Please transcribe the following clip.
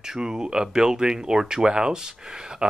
to a building or to a house.